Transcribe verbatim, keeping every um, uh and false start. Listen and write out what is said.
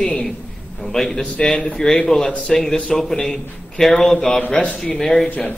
I invite you to stand if you're able. Let's sing this opening carol, God Rest Ye Merry Gentlemen.